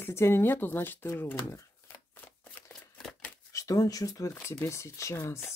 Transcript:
Если тени нету, значит, ты уже умер. Что он чувствует к тебе сейчас?